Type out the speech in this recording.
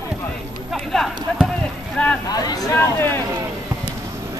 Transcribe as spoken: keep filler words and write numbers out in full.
Grande!